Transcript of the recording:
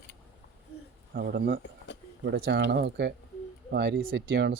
അവിടെ നിന്ന് ഇവിടെ ചാണകമൊക്കെ വാരി സെറ്റ് ചെയ്യാനുള്ള.